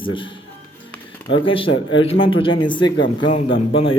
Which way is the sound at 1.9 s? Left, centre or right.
Left.